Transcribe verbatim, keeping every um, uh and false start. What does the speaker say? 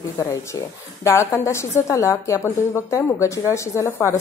करायची आहे. डाळ कांदा शिजत आला की आपण तुम्ही बघताय मुगाची डाळ शिजायला फार.